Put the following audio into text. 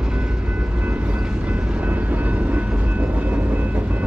(no speech)